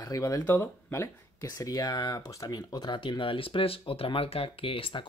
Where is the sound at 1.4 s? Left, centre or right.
Left.